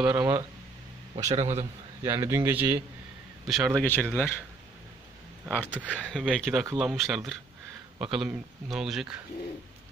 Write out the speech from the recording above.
Ama başaramadım. Yani dün geceyi dışarıda geçirdiler. Artık belki de akıllanmışlardır. Bakalım ne olacak.